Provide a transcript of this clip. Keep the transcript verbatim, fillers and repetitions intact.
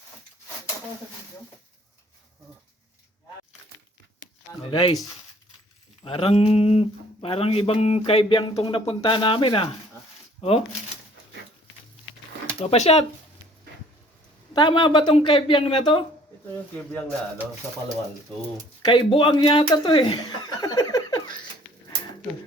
Oh, guys, parang parang ibang Kaybiang tong napunta namin ah. Oh. Papa Shot. Tama ba tong Kaybiang na to? Ito yung Kaybiang na ano, sa Palo Alto. Kay Buang yata to eh.